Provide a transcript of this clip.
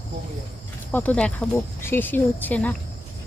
কত দেখাবো, শেষই হচ্ছে না।